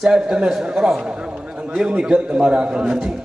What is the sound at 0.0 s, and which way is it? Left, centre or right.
A man's voice, centre.